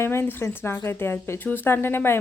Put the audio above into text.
భయమైంది ఫ్రెండ్స్ నాకైతే, అది చూస్తా అంటేనే భయం.